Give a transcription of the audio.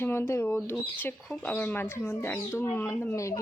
মধ্যে রোদ উঠছে খুব, আবার মাঝে মধ্যে একদম মানে মেঘ।